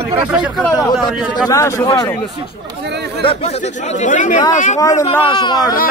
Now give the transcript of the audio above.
لاش غواړو، لاش غواړو، لاش غواړو.